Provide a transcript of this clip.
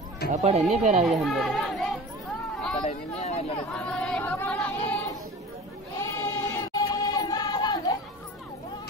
अपड़े नहीं फेर આવી જાય.